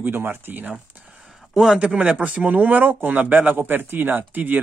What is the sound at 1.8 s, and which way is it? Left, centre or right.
Speech, right.